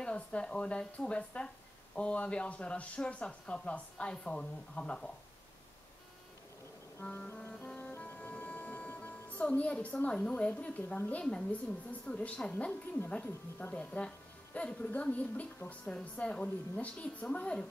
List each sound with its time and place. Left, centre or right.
0.0 s a woman's voice: centre
7.0 s speech: left
7.4 s music: centre
7.9 s speech: centre
13.1 s a woman's voice: left